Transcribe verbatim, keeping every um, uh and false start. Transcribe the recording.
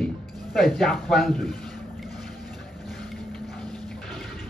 再加宽水。